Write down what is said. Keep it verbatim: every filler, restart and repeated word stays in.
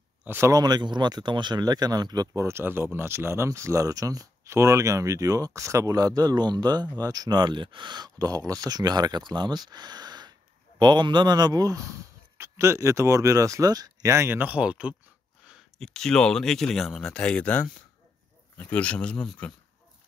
Assalomu alaykum, hurmatli tomoshabinlar, kanalimni kuzatib boruvchi aziz obunachilarim, sizlar uchun so'ralgan video qisqa bo'ladi, lo'nda va tushunarli. Xudo xohlasa shunga harakat qilamiz. Bog'imda mana bu tupni e'tibor berasizlar, yangi nihol tup, ikki yil oldin ekilgan, mana tagidan ko'rishimiz mumkin.